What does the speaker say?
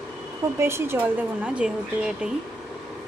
খুব বেশি জল দেবো না, যেহেতু এটি।